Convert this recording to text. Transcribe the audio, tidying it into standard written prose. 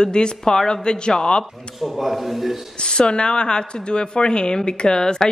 This part of the job. I'm so bad doing this. So now I have to do it for him because I